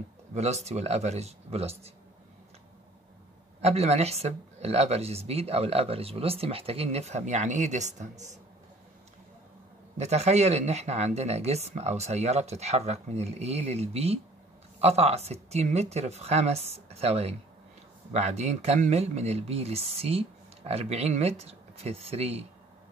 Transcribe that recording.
Velocity وال average velocity. قبل ما نحسب ال average speed أو ال average velocity محتاجين نفهم يعني إيه distance. نتخيل ان إحنا عندنا جسم أو سيارة بتتحرك من ال A لل B، قطع 60 متر في 5 ثواني، وبعدين كمل من ال B لل C 40 متر في 3.